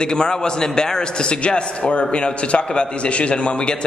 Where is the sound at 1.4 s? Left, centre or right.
Left.